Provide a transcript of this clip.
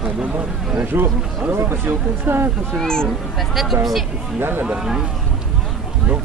Bonjour. C'est pas si longtemps que ça. Au final, à la limite, non.